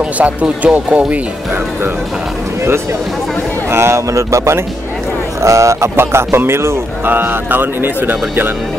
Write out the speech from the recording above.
01 Jokowi. Nah, betul. Nah, terus menurut Bapak nih, apakah pemilu tahun ini sudah berjalan